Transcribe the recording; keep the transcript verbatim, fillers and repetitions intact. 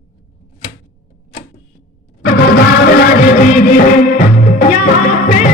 यहाँ पे।